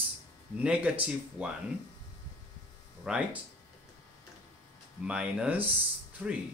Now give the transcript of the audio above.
Negative 1, right, minus 3.